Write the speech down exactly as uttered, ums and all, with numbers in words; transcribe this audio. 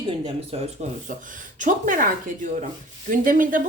Gündemi söz konusu. Çok merak ediyorum. Gündeminde bu